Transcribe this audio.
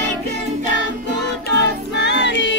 Cântăm cu toți mărit.